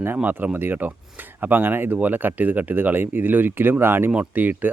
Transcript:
മാത്രം മതി കേട്ടോ. അപ്പോൾ അങ്ങനെ ഇതുപോലെ കട്ട് ചെയ്ത് കട്ട് ചെയ്ത് കളയും. ഇതിലൊരിക്കലും റാണി മുട്ടയിട്ട്.